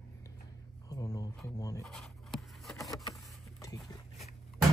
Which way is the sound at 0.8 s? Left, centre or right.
Centre.